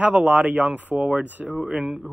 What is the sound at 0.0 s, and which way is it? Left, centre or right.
Speech, right.